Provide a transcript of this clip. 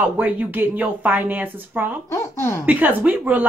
Where you getting your finances from. Because we realize.